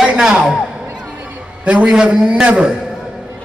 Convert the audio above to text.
Right now that we have never